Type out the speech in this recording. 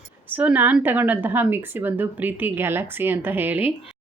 So ನಾನು ತಗೊಂಡಂತಹ mixie ಬಂದು ಪ್ರೀತಿ Galaxy ಅಂತ ಹೇಳಿ.